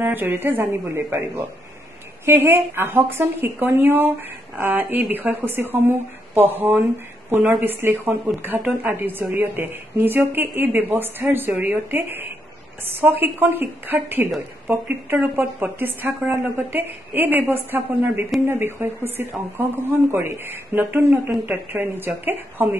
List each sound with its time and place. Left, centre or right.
0.0 s a woman's voice: right